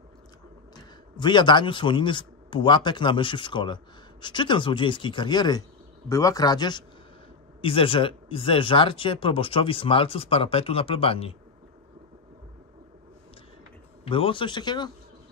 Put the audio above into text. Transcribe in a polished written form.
Wyjadaniu słoniny z pułapek na myszy w szkole. Szczytem złodziejskiej kariery była kradzież i zeżarcie proboszczowi smalcu z parapetu na plebanii. Było coś takiego?